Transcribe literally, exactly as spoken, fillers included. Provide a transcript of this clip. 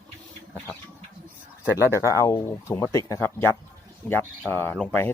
นะครับ เสร็จแล้วเดี๋ยวก็เอาถุงพลาสติกนะครับ ยัดยัดเอ่อลงไปให้